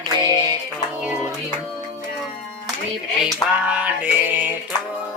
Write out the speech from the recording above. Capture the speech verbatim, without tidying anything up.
To you. Happy birthday to.